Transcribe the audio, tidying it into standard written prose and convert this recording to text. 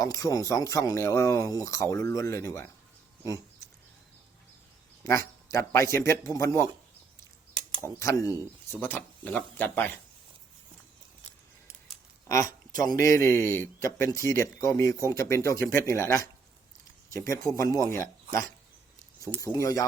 องช่วงสองช่องเนี่ยเออเข่าล้วนๆเลยนี่หว่า นะจัดไปเข็มเพชรพุ่มพันธุ์ม่วง ของท่านสุภทัศน์นะครับ จัดไป อ่ะช่องนี้นี่จะเป็นทีเด็ดก็มีคงจะเป็นเจ้าเข็มเพชรนี่แหละนะ เข็มเพชรพุ่มพันธุ์ม่วงเนี่ยนะ สูงสูงยาวๆ